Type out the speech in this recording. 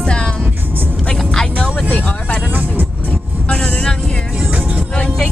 Like, I know what they are, but I don't know what they look like. Oh no, they're not here. They're like fake.